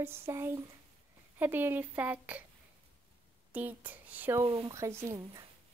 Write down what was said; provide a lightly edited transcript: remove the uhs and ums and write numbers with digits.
Zijn. Hebben jullie vaak dit showroom gezien?